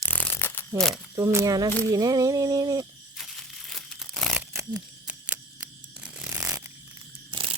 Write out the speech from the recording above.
เนี่ยตัวเมียนะพี่ๆเนี่ยนี่นี่นี่นี่